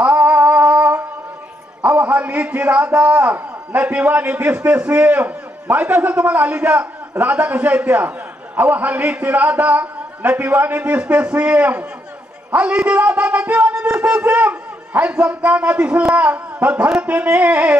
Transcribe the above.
अव हल्लीची राधा नटीवानी दिसते सेम. माहित असेल तुम्हाला हल्लीच्या राधा कशा आहेत त्या. अव हल्लीची राधा नटीवानी दिसते सेम, हल्लीची राधा नटीवानी दिसते सेम. हँडसम काना दिसला तर धरतीने.